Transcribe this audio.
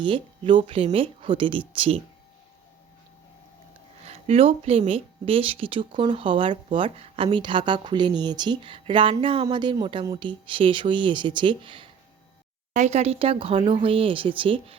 দিয়ে লো ফ্লেমে হতে দিচ্ছি। লো ফ্লেমে বেশ কিছুক্ষণ হওয়ার পর আমি ঢাকা খুলে নিয়েছি। রান্না আমাদের মোটামুটি শেষ হয়েই এসেছে। মালাইকারিটা ঘন হয়ে এসেছে।